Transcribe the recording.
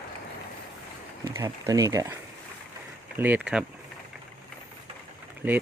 นี่ครับ ตัวนี้ก็ เลดครับ เลด